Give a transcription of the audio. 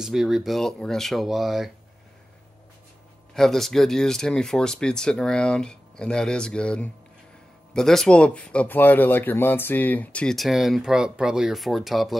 To be rebuilt. We're going to show why. Have this good used Hemi 4-speed sitting around, and that is good. But this will apply to like your Muncie T10, probably your Ford top.